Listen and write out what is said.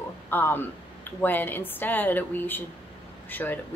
When instead we should.